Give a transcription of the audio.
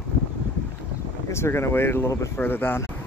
I guess we're gonna wait a little bit further down.